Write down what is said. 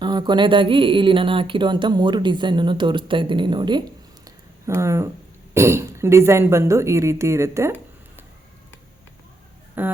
ಕೊನೆಯದಾಗಿ ಇಲ್ಲಿ ನಾನು ಹಾಕಿರುವಂಥ ಮೂರು ಡಿಸೈನನ್ನು ತೋರಿಸ್ತಾ ಇದ್ದೀನಿ ನೋಡಿ. ಡಿಸೈನ್ ಬಂದು ಈ ರೀತಿ ಇರುತ್ತೆ.